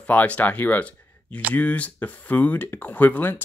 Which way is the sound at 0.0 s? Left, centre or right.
Centre.